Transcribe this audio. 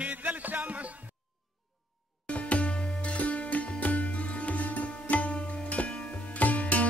जलसा में।